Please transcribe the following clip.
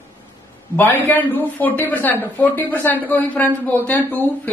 Y can do 40%, 40% को ही friends बोलते हैं 2।